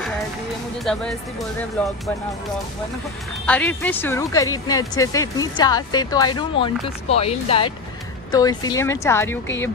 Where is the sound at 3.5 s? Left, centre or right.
Centre.